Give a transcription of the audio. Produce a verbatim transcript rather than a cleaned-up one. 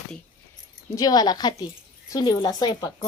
जीवाला खाती, चुलीवला स्वयंपाक.